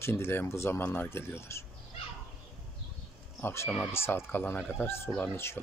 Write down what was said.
İkindileyin bu zamanlar geliyorlar. Akşama bir saat kalana kadar sularını içiyorlar.